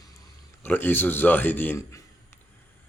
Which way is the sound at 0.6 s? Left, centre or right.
Left.